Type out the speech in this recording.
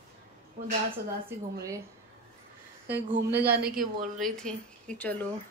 उदास उदास ही घूम रही है, कहीं घूमने जाने की बोल रही थी कि चलो।